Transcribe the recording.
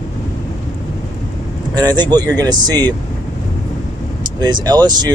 And I think what you're going to see is LSU.